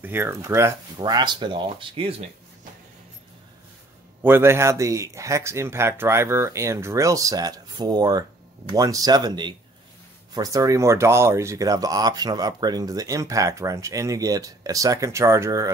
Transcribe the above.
Here, grasp it all, excuse me. Where they had the hex impact driver and drill set for $170. For $30 more, you could have the option of upgrading to the impact wrench, and you get a second charger,